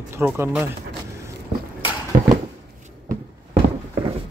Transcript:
Throw करना है।